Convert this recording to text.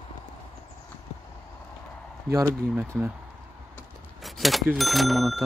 Yarı qiymətinə 800 min manata.